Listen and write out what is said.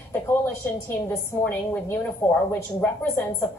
The coalition team this morning with Unifor, which represents a